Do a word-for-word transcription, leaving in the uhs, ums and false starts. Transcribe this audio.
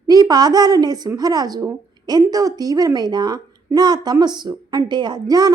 నీ పాదాలనే సింహరాజు ఎంతో తీవ్రమైన నా తమస్సు అంటే అజ్ఞాన.